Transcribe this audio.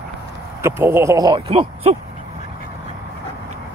Good boy. Come on. So.